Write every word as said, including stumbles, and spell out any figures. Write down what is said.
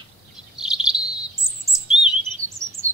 (no speech)